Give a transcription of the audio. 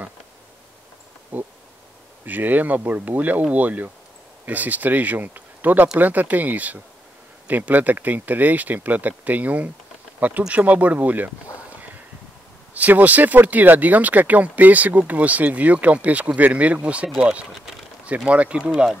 Gema, borbulha, o olho. Esses três juntos. Toda planta tem isso. Tem planta que tem três, tem planta que tem um. Mas tudo chama borbulha. Se você for tirar, digamos que aqui é um pêssego que você viu, que é um pêssego vermelho que você gosta. Você mora aqui do lado.